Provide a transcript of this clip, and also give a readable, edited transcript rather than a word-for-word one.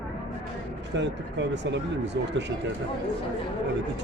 Bir tane Türk kahvesi alabilir miyiz? Orta şekerli. Evet, iki.